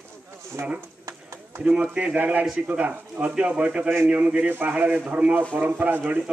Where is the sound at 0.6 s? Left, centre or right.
Right.